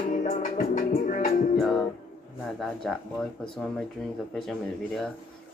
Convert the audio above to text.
Yo, not that Jack Boy pursuing my dreams official music video.